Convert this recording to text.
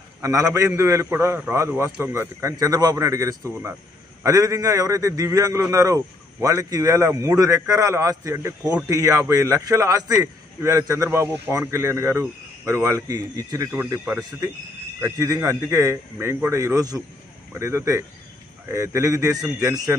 ఆ 48,000 కూడా రాదు వాస్తవం కాదు. కానీ చంద్రబాబు నాయుడు గారు ఇస్తూ ఉన్నారు. అదేవిధంగా ఎవరైతే దివ్యాంగులు ఉన్నారో వాళ్ళకి ఈవేళ 3 ఎకరాల ఆస్తి అంటే 1,50,00,000 ఆస్తి ఈవేళ చంద్రబాబు పవన్ కళ్యాణ్ గారు మరి వాళ్ళకి ఇచ్చినటువంటి పరిస్థితి ఖచ్చితంగా. అందుకే మేము కూడా ఈరోజు మరి ఏదైతే తెలుగుదేశం జనసేన.